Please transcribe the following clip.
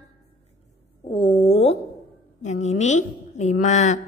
5, yang ini 5.